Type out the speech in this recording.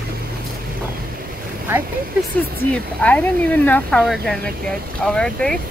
I think this is deep. I don't even know how we're gonna get over this.